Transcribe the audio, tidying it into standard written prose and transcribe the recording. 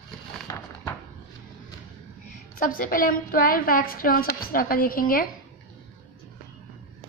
सबसे पहले हम 12 वैक्स क्रेयॉन्स अप्सरा का देखेंगे।